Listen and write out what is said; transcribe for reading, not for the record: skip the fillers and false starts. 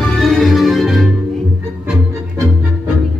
(no speech)